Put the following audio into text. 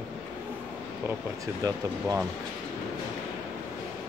Property Data Bank.